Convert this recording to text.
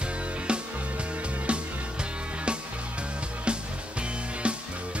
(no speech)